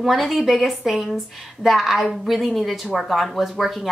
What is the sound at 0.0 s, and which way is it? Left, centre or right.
Speech, centre.